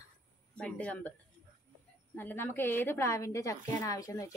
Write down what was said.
Bud കമ്പ് നല്ല നമുക്ക് ഏത് പ്ലാവിന്റെ ചക്കയാണ് ആവശ്യം എന്ന് വെച്ച്.